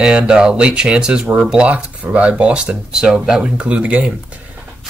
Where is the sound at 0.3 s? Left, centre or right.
Centre.